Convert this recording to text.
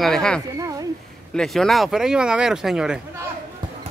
A dejar. Lesionados, pero ahí van a ver, señores.